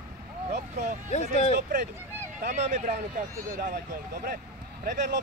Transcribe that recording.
Robko, chceme ísť dopredu. Tam máme bránu, kam chceme dávať góly, dobre? Preber loptu.